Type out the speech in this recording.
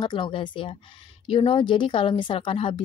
Loh guys ya. Jadi kalau misalkan habis